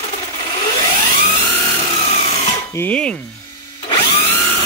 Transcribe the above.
Ying.